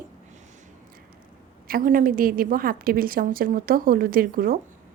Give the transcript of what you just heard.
এখন আমি দিয়ে দিব হাফ টেবিল চামচের মতো হলুদের গুঁড়ো।